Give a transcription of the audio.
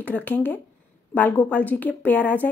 रखेंगे, बाल गोपाल जी के पैर आ जाए।